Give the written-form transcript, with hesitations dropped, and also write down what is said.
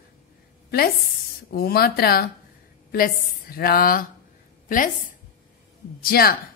Plus ఊమాత్ర plus రా plus జ.